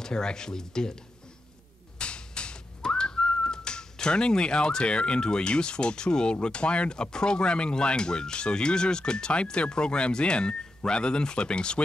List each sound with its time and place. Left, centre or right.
0.0 s speech: left
2.0 s whistling: left
3.4 s speech: left